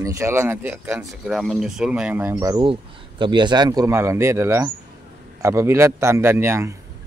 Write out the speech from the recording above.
Insya Allah nanti akan segera menyusul mayang-mayang baru. Kebiasaan kurma lande adalah apabila tandan yang